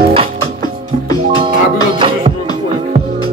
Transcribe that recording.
All right, we're gonna do this real quick.